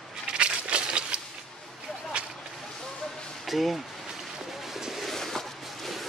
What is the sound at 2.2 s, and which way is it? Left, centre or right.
Whip, right.